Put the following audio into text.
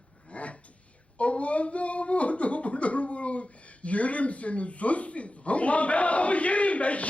Aman da aman da aman aman. Yerim seni sosis. Ulan ben adamı yerim ben.